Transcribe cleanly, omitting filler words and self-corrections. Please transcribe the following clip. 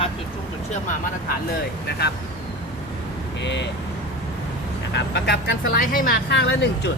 จุดชุ่มจุดเชื่อมมามาตรฐานเลยนะครับ โอเค นะครับประกับกันสไลด์ให้มาข้างละ 1 จุด